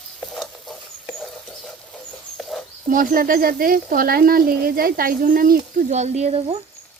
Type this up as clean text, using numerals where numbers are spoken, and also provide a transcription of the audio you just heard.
মশলাটা যাতে তলায় না লেগে যায় তাই জন্য আমি একটু জল দিয়ে দেবো।